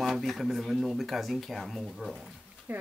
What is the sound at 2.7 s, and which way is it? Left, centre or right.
Speech, right.